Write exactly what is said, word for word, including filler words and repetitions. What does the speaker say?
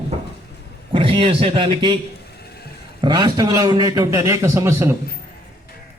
కృషి చేసేదానికి రాష్ట్రంలో ఉండేటువంటి అనేక సమస్యలు.